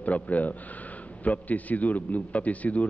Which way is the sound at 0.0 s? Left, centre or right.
Left.